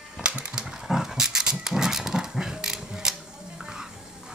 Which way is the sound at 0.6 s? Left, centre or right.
Centre.